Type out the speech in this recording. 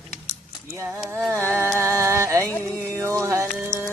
Ya ayyuhal.